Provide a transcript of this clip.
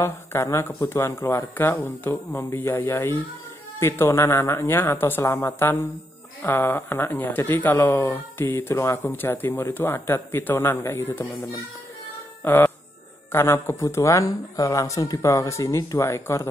Karena kebutuhan keluarga untuk membiayai pitonan anaknya atau selamatan anaknya. Jadi kalau di Tulungagung Jawa Timur itu adat pitonan kayak gitu teman-teman. Karena kebutuhan langsung dibawa ke sini 2 ekor.